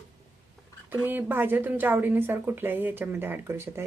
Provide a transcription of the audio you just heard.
तुम्ही भाज्या तुमच्या आवडीनुसार कुठल्याही याच्यामध्ये ॲड करू शकता.